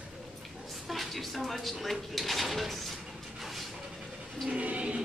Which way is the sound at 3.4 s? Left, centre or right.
Centre.